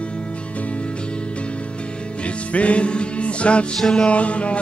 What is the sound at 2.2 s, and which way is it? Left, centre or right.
Music, left.